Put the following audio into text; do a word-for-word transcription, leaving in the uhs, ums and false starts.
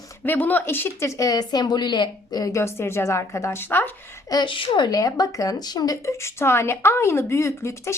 Ve bunu eşittir e, sembolüyle e, göstereceğiz arkadaşlar. E, şöyle bakın, şimdi üç tane aynı büyüklükte.